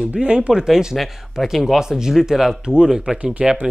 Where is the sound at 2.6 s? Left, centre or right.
Right.